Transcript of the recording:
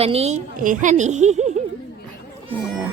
हनी ए हनी।